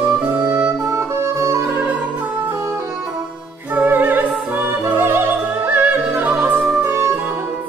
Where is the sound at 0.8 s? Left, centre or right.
Right.